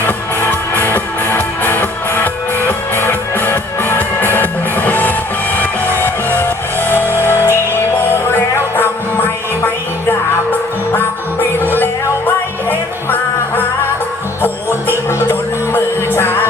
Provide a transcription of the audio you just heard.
กี่โมงแล้วทำไมไม่กลับผับปิดแล้วไม่เห็นมาหาโทรจิกจนมือชา